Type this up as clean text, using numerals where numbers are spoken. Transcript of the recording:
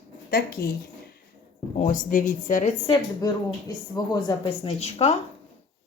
Такий. Ось, дивіться, рецепт беру із свого записничка.